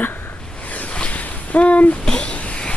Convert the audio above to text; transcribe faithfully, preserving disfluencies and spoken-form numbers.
Um.